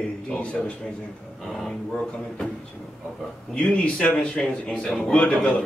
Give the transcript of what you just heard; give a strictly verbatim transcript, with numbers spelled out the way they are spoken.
you need seven streams of income. You know what I mean? The world coming through, you know. Okay. You need seven streams of income. We'll develop.